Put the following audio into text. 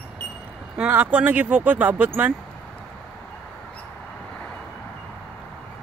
Ako nang gi-focus maabot man.